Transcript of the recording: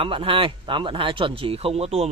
8 vạn 2, 8 vạn 2 chuẩn chỉ không có tua.